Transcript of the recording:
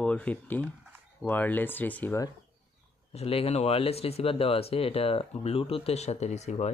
450 wireless receiver. আসলে এখানে wireless receiver দেওয়া আছে, এটা ব্লুটুথের সাথে রিসিভ হয়।